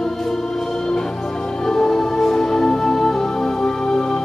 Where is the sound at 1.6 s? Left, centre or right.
Centre.